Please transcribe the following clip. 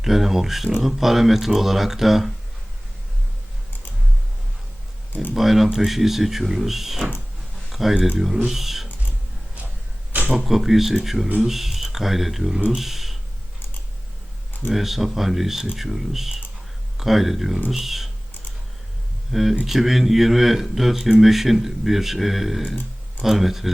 Dönem oluşturalım. Parametre olarak da Bayrampaşa'yı seçiyoruz. Kaydediyoruz. Topkapı'yı seçiyoruz. Kaydediyoruz. Ve Sapanca'yı seçiyoruz. Kaydediyoruz. 2024-25'in bir parametre.